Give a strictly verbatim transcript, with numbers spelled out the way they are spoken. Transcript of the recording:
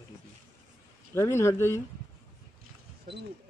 प्रवीण हट जाइए।